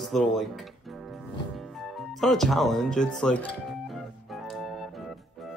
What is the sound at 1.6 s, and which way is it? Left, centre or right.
Speech, centre.